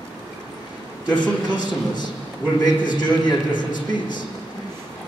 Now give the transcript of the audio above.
Different customers will make this journey at different speeds.